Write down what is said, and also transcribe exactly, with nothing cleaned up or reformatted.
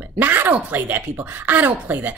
Now, I don't play that, people. I don't play that.